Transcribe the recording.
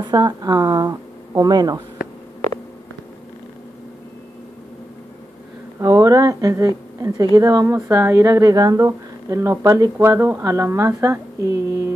Masa o menos. Ahora enseguida vamos a ir agregando el nopal licuado a la masa y